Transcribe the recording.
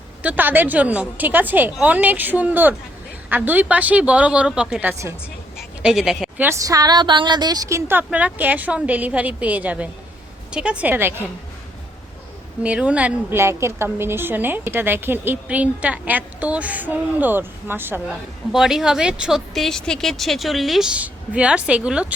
তো তাদের জন্য, ঠিক আছে, অনেক সুন্দর। আর দুই পাশেই বড় বড় পকেট আছে। এই যে দেখেন ভিউয়ার্স, সারা বাংলাদেশ কিন্তু আপনারা cash on delivery পেয়ে যাবেন, ঠিক আছে। এটা দেখেন মেরুন অ্যান্ড ব্ল্যাকের কম্বিনেশনে। এটা দেখেন, এই প্রিন্টটা এত সুন্দর মাশাআল্লাহ। বডি হবে 36 থেকে 46 ভিউয়ার্স, এগুলো।